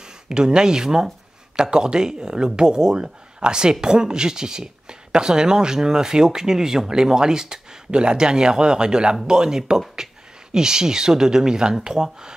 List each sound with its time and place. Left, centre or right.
0.3 s speech: centre